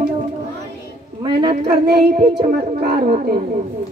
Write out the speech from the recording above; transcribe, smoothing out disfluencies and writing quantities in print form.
मेहनत करने ही पे चमत्कार होते हैं।